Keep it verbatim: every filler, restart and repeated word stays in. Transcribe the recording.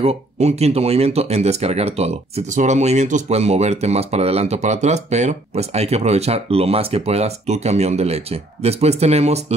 Un quinto movimiento en descargar todo. Si te sobran movimientos, puedes moverte más para adelante o para atrás, pero pues hay que aprovechar lo más que puedas tu camión de leche. Después tenemos